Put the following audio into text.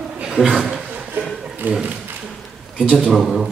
네, 괜찮더라고요.